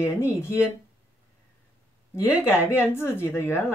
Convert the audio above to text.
逆天，也改变自己的原来。